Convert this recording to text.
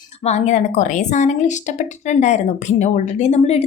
വാങ്ങിയതാണ്. കുറേ സാധനങ്ങൾ ഇഷ്ടപ്പെട്ടിട്ടുണ്ടായിരുന്നു. പിന്നെ ഓൾറെഡി നമ്മൾ.